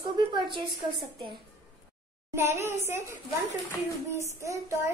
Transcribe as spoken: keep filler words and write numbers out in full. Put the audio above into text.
को भी परचेज कर सकते हैं। मैंने इसे one fifty rupees के टॉय।